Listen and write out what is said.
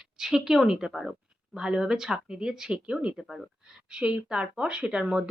ছেঁকেও নিতে পারো, ভালোভাবে ছাঁকনি দিয়ে ছেঁকেও নিতে পারো। তারপর সেটার মধ্যে।